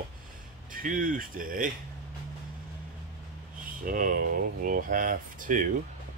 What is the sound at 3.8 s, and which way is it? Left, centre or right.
Speech, right.